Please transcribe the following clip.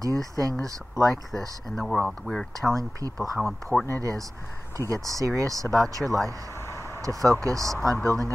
Do things like this in the world, we're telling people how important it is to get serious about your life, to focus on building.